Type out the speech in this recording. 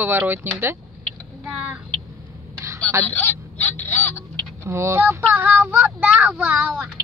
Поворотник, да? Да. Вот. Поворот давала.